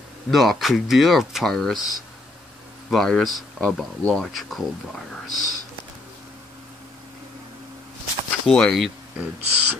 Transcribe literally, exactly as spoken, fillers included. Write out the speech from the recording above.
Not computer virus, virus, a biological virus. Plain and simple.